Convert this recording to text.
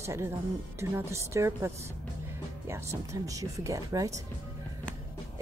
Set it on do not disturb, but yeah, sometimes you forget, right?